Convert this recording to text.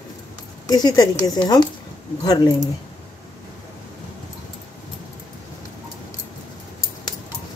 इसी तरीके से हम भर लेंगे।